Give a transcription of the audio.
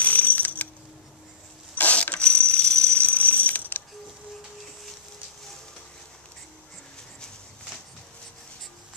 (no speech)